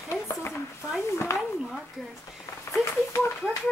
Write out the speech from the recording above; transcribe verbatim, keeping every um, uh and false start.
Pencils and fine line markers. sixty-four.